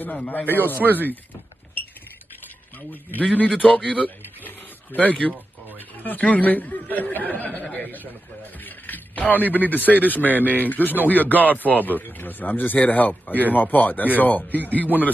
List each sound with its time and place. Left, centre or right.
0.0 s a man's voice: left
2.9 s a man's voice: left
4.5 s a sound: left
6.3 s a man's voice: left
8.5 s a sound: left
9.3 s a man's voice: left